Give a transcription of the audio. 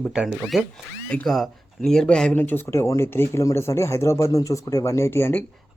Bit అండి. Okay, ఇంకా near by highway నుంచి చూసుకుంటే ఓన్లీ 3 కిలోమీటర్స్ అండి. హైదరాబాద్ నుంచి చూసుకుంటే 180 అండి.